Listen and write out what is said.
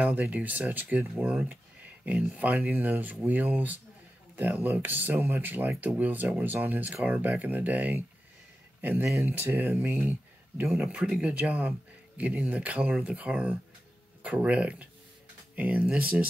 How they do such good work in finding those wheels that look so much like the wheels that was on his car back in the day. And then to me doing a pretty good job getting the color of the car correct. And this is